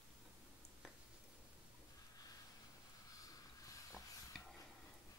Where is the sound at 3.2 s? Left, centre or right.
Left.